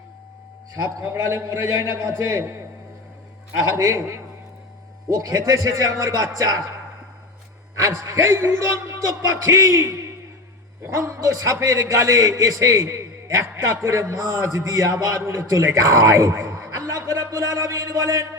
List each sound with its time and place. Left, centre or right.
0.9 s a man's voice: right
3.8 s a man's voice: right
7.8 s a man's voice: right